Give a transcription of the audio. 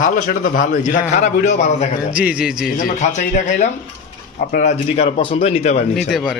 ভালো সেটা তো ভালোই, যেটা খারাপ ওইটাও ভালো দেখা যায়। জি জি জি এই জন্য খাঁচাই দেখাইলাম, আপনারা যদি কারো পছন্দ হয় নিতে পারেন। নিতে পারে।